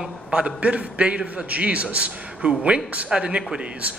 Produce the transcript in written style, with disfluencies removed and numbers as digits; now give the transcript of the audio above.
by the bit of bait of a Jesus who winks at iniquities.